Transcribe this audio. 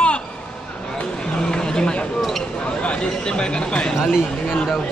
Ini Haji Mat. Ali dengan Daus.